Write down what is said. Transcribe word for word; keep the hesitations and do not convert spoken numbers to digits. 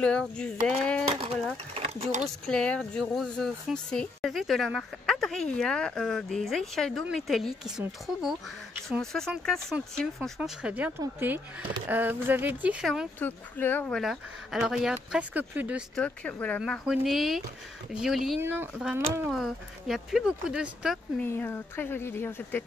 Du vert, voilà, du rose clair, du rose foncé. Vous avez de la marque Adria euh, des eyeshadows métalliques qui sont trop beaux, sont à soixante-quinze centimes, franchement je serais bien tentée. Euh, vous avez différentes couleurs, voilà. Alors il y a presque plus de stock, voilà, marronné, violine, vraiment euh, il n'y a plus beaucoup de stock, mais euh, très joli. D'ailleurs je vais peut-être